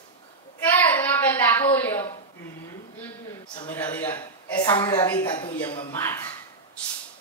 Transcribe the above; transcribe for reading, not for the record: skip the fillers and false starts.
Claro que me acordar, Julio. Esa miradita tuya me mata.